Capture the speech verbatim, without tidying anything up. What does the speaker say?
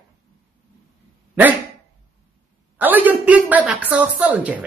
ណា។ ឥឡូវយើងទាញបែបអក្សរសិល្ប៍ចេះ។